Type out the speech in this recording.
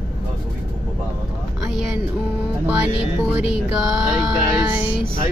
Gagawin ko baba ka. Ayan, oh, panipuri, guys. Hi guys. Hi.